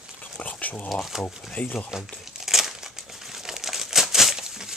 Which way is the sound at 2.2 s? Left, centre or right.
Centre.